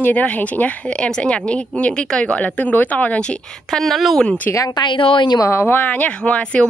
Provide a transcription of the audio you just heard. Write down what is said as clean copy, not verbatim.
Như thế này anh chị nhá. Em sẽ nhặt những cái cây gọi là tương đối to cho anh chị. Thân nó lùn chỉ gang tay thôi nhưng mà hoa nhá, hoa siêu.